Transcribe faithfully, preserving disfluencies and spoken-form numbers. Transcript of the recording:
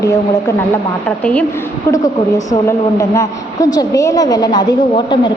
உங்களுக்கு நல்ல மாற்றத்தையும் கொடுக்கக்கூடிய சூழல் உண்டுங்க. கொஞ்சம் வேலை வேலைன்னு அதிக ஓட்டம்.